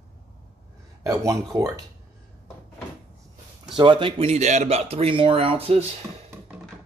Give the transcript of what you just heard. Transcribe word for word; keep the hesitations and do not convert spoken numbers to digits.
At one quart. So I think we need to add about three more ounces.